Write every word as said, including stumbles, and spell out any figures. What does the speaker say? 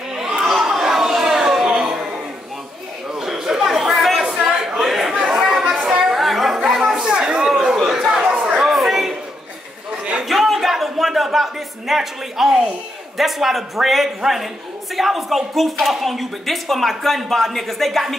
See, you don't got to wonder about this naturally owned. That's why the bread running. See, I was gonna goof off on you, but this for my gun bar niggas. They got me.